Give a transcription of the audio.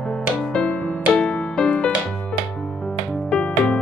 (no speech)